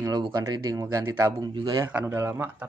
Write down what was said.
Lo bukan reading, mau ganti tabung juga ya, kan udah lama.